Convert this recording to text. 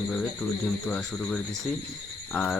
ভাবে ডিম তোলা শুরু করে দিছি। আর।